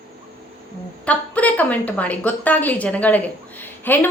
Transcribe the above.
ತಪ್ಪದೆ ಕಮೆಂಟ್ ಮಾಡಿ, ಗೊತ್ತಾಗಲಿ ಜನಗಳಿಗೆ. ಹೆಣ್ಣು.